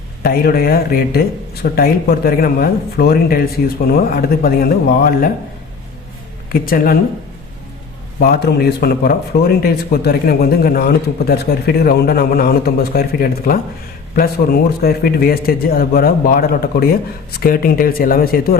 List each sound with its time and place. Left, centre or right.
0.2 s speech: left
6.5 s speech: left
8.2 s speech: left